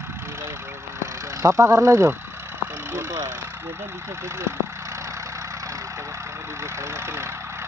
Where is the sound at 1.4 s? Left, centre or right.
Right.